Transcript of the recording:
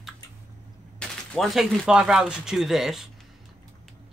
One takes me 5 hours to chew this.